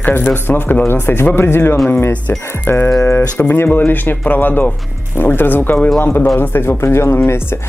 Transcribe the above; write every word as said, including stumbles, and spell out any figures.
Каждая установка должна стоять в определенном месте, чтобы не было лишних проводов. Ультразвуковые лампы должны стоять в определенном месте.